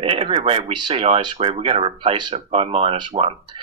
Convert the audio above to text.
Everywhere we see I squared, we're going to replace it by minus 1.